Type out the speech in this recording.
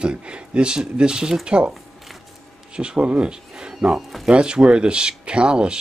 This is a toe. It's just what it is. Now, that's where this callus.